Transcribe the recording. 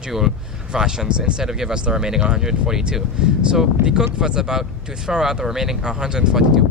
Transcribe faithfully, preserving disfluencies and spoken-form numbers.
Rations instead of give us the remaining one hundred forty-two. So the cook was about to throw out the remaining one hundred forty-two.